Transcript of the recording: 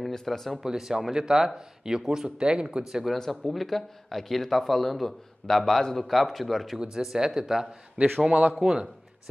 Administração Policial Militar e o curso técnico de Segurança Pública, aqui ele está falando da base do caput do artigo 17, tá? Deixou uma lacuna.